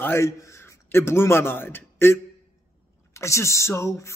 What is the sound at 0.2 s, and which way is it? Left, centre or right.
A man's voice, left.